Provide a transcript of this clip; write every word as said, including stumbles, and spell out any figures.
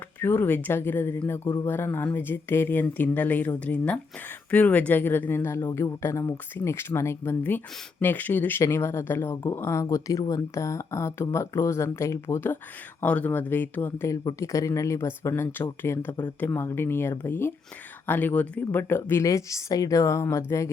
Pure veg ಆಗಿರೋದ್ರಿಂದ, ಗುರುವಾರ non vegetarian ತಿಂದಲೇ ಇರೋದ್ರಿಂದ, ಪ್ಯೂರ್ ವೆಜ್ ಆಗಿರೋದ್ರಿಂದ ಅಲ್ಲಿ ಹೋಗಿ ಊಟನ ಮುಗಿಸಿ ನೆಕ್ಸ್ಟ್ ಮನೆಗೆ ಬಂದ್ವಿ. ನೆಕ್ಸ್ಟ್ ಇದು ಶನಿವಾರದ ಲಾಗು. ಗೊತ್ತಿರುವಂಥ ತುಂಬ ಕ್ಲೋಸ್ ಅಂತ ಹೇಳ್ಬೋದು. ಅವ್ರದ್ದು ಮದುವೆ ಇತ್ತು ಅಂತ ಹೇಳ್ಬಿಟ್ಟು ಕರಿನಳ್ಳಿ ಬಸವಣ್ಣನ ಚೌಟ್ರಿ ಅಂತ ಬರುತ್ತೆ ಮಾಗಡಿ ನಿಯರ್ ಬೈ, ಅಲ್ಲಿಗೆ ಹೋದ್ವಿ. But village side ಮದುವೆ.